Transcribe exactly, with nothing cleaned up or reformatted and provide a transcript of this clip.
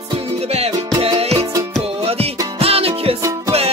To the barricades for the anarchists.